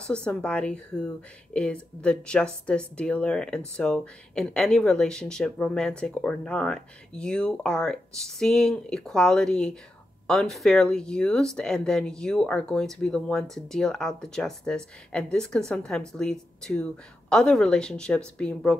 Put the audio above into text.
Also somebody who is the justice dealer. And so in any relationship, romantic or not, you are seeing equality unfairly used, and then you are going to be the one to deal out the justice. And this can sometimes lead to other relationships being broken.